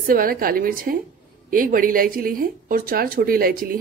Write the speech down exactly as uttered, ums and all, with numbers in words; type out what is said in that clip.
से बारह काली मिर्च है, एक बड़ी इलायची ली है और चार छोटी इलायची ली।